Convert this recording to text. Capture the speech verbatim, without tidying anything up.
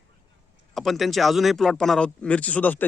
आपण त्यांचे अजूनही प्लॉट पाहणार आहोत. मिरचीसुद्धा.